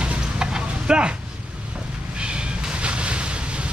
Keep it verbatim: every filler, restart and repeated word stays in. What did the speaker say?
来。